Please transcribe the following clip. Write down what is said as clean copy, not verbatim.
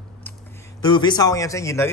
Từ phía sau anh em sẽ nhìn thấy.